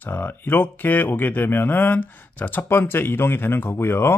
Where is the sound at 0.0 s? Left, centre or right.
Left.